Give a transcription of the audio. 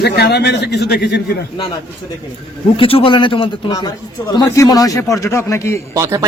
কারা মেরেছে কিছু দেখেছেন কিনা? না না, কিছু দেখিনি। ও কিছু বলে নাই তোমাদের? তোমাকে তোমার কি মনে হয় সে পর্যটক নাকি? পথে।